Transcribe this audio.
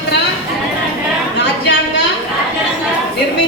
రాజ్యాంగ.